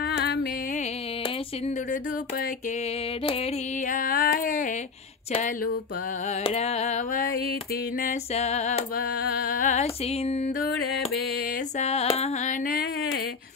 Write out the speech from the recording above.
में सिंदूर धूप के ढेरिया है। चलू पड़वैतिन सब सिंदूर बेसाहन है।